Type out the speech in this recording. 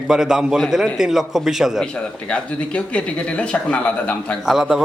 একবারে দাম বলে দিলেন 3,20,000। 20,000 টাকা। আর যদি কেউ কেটে কেটে নেয় সেখন আলাদা দাম থাকবে। আলাদা।